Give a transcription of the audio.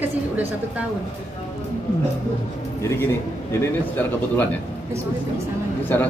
Kesini udah 1 tahun. Jadi gini, jadi ini secara kebetulan ya. Ini secara